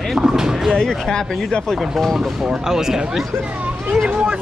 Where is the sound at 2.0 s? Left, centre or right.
Centre.